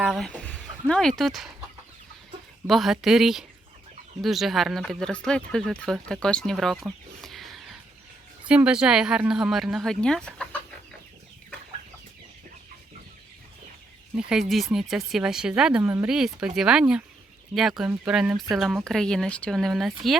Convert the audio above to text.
Ну і тут богатирі дуже гарно підросли, також ні в року. Всім бажаю гарного мирного дня. Нехай здійснюються всі ваші задуми, мрії, сподівання. Дякуємо Збройним силам України, що вони в нас є.